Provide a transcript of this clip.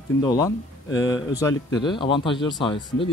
Olan özellikleri, avantajları sayesinde.